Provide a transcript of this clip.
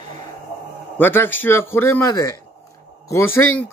私はこれまで5000